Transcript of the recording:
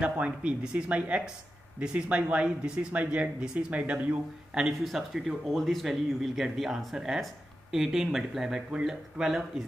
The point P. This is my X, this is my Y, this is my Z, this is my W, and if you substitute all this value, you will get the answer as 18 multiplied by 12 is.